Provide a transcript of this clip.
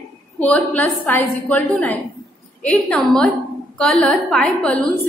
4 plus 5 is equal to 9. 8 number, color 5 balloons.